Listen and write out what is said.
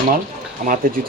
মাল আমার হাতে।